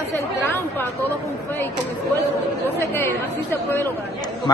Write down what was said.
Hacer trampa, todo con fe y con esfuerzo. Yo sé que así se puede lograr.